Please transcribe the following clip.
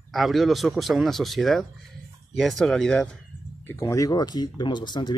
Abrió los ojos a una sociedad y a esta realidad que, como digo, aquí vemos bastante bien.